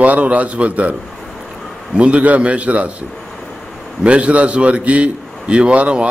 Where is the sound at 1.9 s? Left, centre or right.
Right.